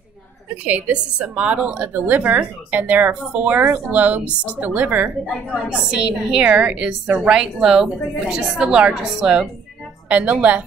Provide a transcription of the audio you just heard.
Okay, this is a model of the liver, and there are four lobes to the liver. Seen here is the right lobe, which is the largest lobe, and the left.